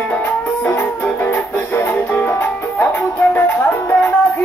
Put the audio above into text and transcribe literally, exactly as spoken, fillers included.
සීතලේට ගැහෙමින්. අමුතල කන්න.